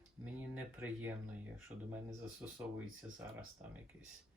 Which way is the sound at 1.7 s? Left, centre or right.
Right.